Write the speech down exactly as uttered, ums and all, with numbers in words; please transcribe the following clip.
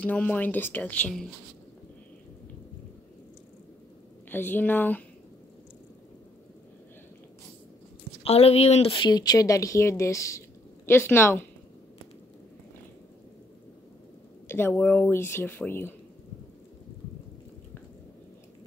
No more in destruction. As you know, all of you in the future that hear this, just know that we're always here for you.